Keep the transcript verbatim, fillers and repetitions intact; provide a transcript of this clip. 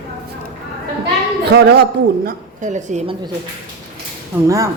เขาเรียกว่าปูนเนาะเทละสีมันคือห้องน้ำ.